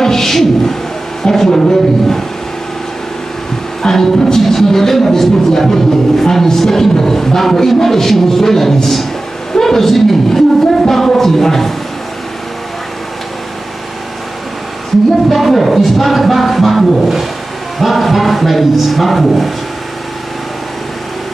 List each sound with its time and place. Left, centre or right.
0.0 s speech: centre
3.8 s speech: centre
15.2 s speech: centre